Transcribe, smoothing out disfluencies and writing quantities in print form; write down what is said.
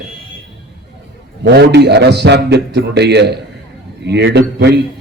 மோடி அரசாங்கத்தினுடைய எடுப்பை.